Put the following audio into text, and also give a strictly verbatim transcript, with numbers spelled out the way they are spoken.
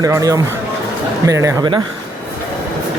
অনিয়ম মেনে নেওয়া হবে না।